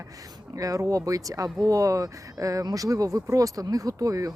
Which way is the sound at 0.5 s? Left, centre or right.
Right.